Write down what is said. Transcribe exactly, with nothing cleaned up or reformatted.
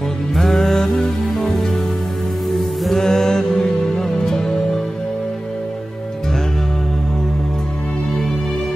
What matters most is that we love at all.